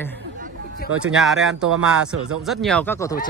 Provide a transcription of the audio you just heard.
Đội chủ nhà Real Tobama sử dụng rất nhiều các cầu thủ trẻ.